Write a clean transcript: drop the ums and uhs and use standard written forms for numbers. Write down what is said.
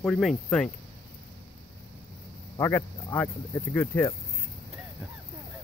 What do you mean, think? It's a good tip.